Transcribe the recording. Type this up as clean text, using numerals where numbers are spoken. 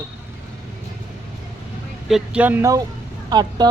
9158.